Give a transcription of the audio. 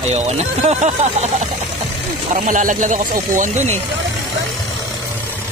Ayoko na. Parang malalaglag ako sa upuan dun eh.